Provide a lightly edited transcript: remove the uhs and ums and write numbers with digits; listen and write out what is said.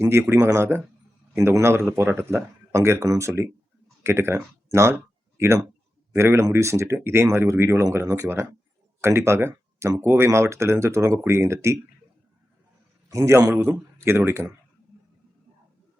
இந்திய குடிமகனாக இந்த உண்ணாவிரத போராட்டத்தில் பங்கேற்கணும்னு சொல்லி கேட்டுக்கிறேன். நாள், இடம் விரைவில் முடிவு செஞ்சுட்டு இதே மாதிரி ஒரு வீடியோவில் உங்களை நோக்கி வரேன். கண்டிப்பாக நம்ம கோவை மாவட்டத்திலிருந்து தொடங்கக்கூடிய இந்த தீ இந்தியா முழுவதும் எதிரொலிக்கணும்.